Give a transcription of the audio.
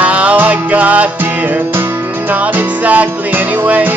How I got here, not exactly anyway.